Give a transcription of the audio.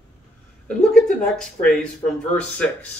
And look at the next phrase from verse 6.